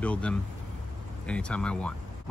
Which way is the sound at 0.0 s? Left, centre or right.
Centre.